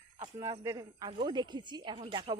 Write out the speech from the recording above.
আপনাদের আগেও দেখেছি, এখন দেখাবো।